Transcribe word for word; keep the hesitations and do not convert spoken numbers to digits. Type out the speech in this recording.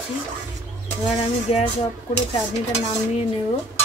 এবার আমি gas off করে চাটনিটা নামিয়ে নেব।